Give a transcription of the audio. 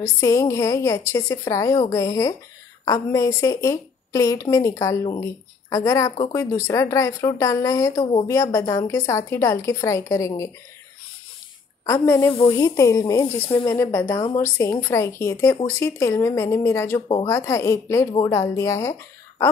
सेंग है ये अच्छे से फ्राई हो गए हैं। अब मैं इसे एक प्लेट में निकाल लूँगी। अगर आपको कोई दूसरा ड्राई फ्रूट डालना है तो वो भी आप बादाम के साथ ही डाल के फ्राई करेंगे। अब मैंने वही तेल में जिसमें मैंने बादाम और सेंग फ्राई किए थे, उसी तेल में मैंने मेरा जो पोहा था एक प्लेट वो डाल दिया है। अब।